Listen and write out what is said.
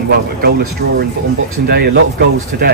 Well, a goalless draw on Boxing Day, a lot of goals today.